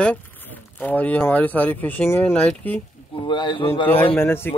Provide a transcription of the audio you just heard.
और ये हमारी सारी फिशिंग है नाइट की, जो इंतहाई मेहनत से।